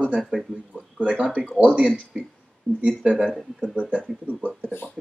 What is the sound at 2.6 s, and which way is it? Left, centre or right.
Speech, left.